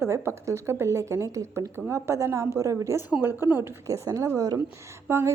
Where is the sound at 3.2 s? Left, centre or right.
Right.